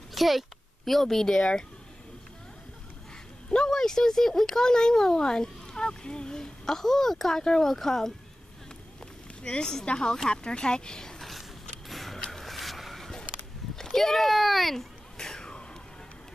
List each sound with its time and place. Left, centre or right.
0.1 s speech: centre; by 1.6 s left
3.4 s speech: centre
9.4 s speech: left
11.1 s a sound: centre